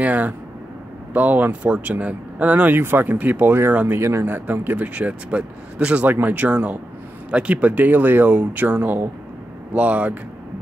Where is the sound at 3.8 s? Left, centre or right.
Right.